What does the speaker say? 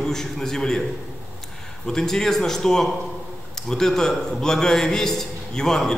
Живущих на земле. Вот интересно, что вот эта благая весть Евангелия.